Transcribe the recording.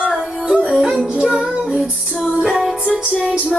You angel, it's too late to change my.